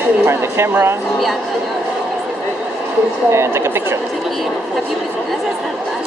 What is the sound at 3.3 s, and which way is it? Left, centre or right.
Speech, right.